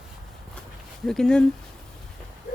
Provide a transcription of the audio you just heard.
여기는.